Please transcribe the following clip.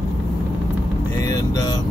And